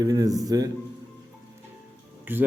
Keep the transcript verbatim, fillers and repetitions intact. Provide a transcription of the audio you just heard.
Evinizde güzel.